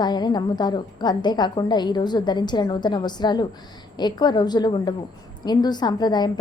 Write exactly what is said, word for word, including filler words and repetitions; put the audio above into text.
నమ్ముతారు. అంతేకాకుండా ఈరోజు ధరించిన నూతన వస్త్రాలు ఎక్కువ రోజులు ఉండవు. హిందూ సాంప్రదాయం.